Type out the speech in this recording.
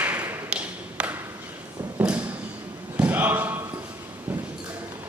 Out.